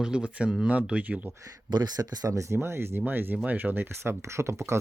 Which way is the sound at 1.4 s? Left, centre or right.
Right.